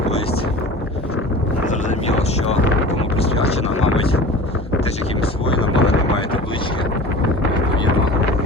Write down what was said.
Колись не зрозуміло, що кому присвячено, мабуть, теж якимось воїнам, але немає таблички. Відповідно.